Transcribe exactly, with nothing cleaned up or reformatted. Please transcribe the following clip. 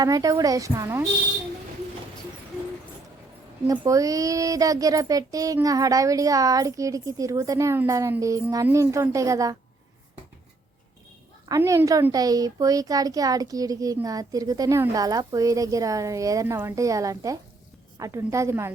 టమాటా కూడా వేసినాను. ఇంకా పొయ్యి దగ్గర పెట్టి ఇంకా హడావిడిగా ఆడికి ఈడికి తిరుగుతూనే ఉండాలండి. ఇంకా అన్నీ ఇంట్లో ఉంటాయి కదా, అన్నీ ఇంట్లో ఉంటాయి. పొయ్యి కాడికి ఆడికి ఈడికి ఇంకా తిరుగుతూనే ఉండాలా. పొయ్యి దగ్గర ఏదన్నా వంట చేయాలంటే అటు ఉంటుంది. మన.